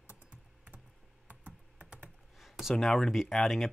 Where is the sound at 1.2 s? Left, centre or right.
Right.